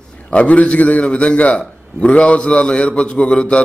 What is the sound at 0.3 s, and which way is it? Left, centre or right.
A man's voice, left.